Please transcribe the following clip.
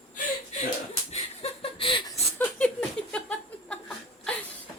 So, yun na yun.